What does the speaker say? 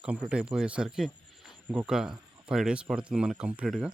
Complete అయిపోయేసరికి ఇంకొక 5 days పడుతుంది మనకు కంప్లీట్గా.